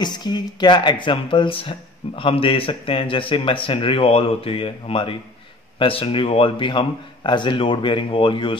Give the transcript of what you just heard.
इसकी क्या एग्जांपल्स हम दे सकते हैं, जैसे मैसनरी वॉल होती है हमारी, मैसनरी वॉल भी हम as a load bearing wall use।